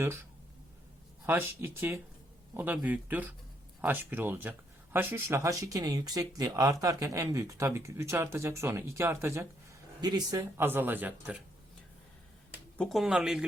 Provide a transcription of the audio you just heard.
H2 o da büyüktür H1 olacak. H3 ile H2'nin yüksekliği artarken en büyük tabii ki 3 artacak, sonra 2 artacak. 1 ise azalacaktır. Bu konularla ilgili.